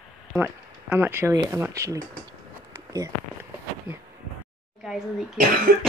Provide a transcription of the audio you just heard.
I'm actually, yeah. Guys, Elite.